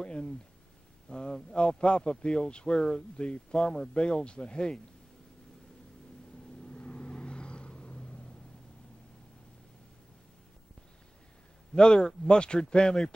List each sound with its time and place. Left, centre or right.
0.0 s speech: left
6.6 s vehicle: left
11.7 s speech: left